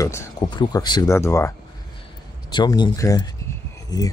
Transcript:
Куплю, как всегда, два. Темненькое и